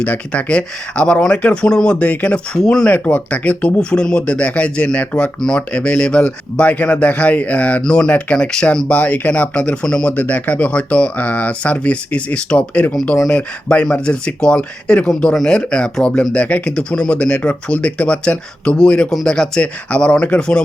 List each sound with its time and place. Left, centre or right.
0.0 s speech: left